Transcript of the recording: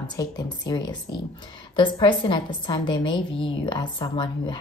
Take them seriously. This person at this time, they may view you as someone who